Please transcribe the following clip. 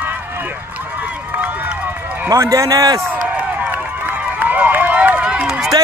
Come on, Dennis. Stay.